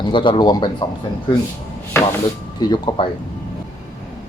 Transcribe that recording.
อันนี้ก็จะรวมเป็น2เซนครึ่งความลึกที่ยุบเข้าไป